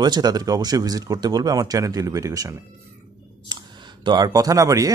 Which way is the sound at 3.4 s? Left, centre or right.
Right.